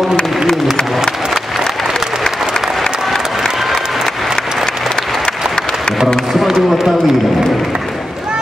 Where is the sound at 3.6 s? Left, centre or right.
Centre.